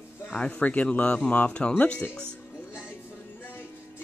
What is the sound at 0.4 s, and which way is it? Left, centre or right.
Speech, left.